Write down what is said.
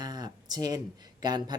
พ เช่น การพั